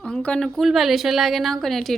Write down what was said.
অঙ্কন কুল বালিশও লাগে না, অঙ্কন এটি।